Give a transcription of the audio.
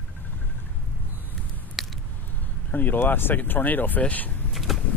Trying to get a last second tornado fish.